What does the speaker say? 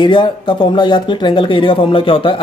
Area का formula याद करिए, ट्रायंगल का एरिया का फॉर्मूला क्या होता है?